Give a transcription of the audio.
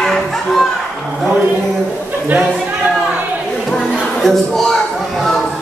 Championship. You know he did. He has the power. Just sometimes.